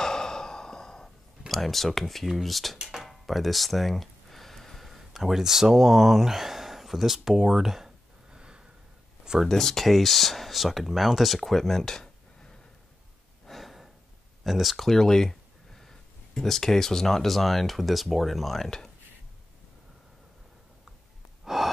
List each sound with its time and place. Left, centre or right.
0.0 s sigh: centre
1.5 s speech: centre
8.3 s gasp: right
9.5 s speech: centre
13.5 s a sound: centre
14.4 s speech: centre
21.5 s gasp: centre